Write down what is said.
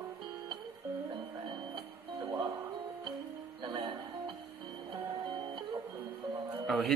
แฟนๆหรือว่าแม่ๆขอบคุณมากๆ Oh, he